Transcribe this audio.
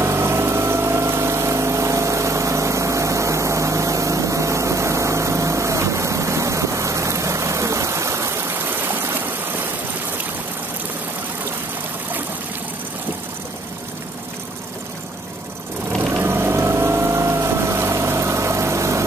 (no speech)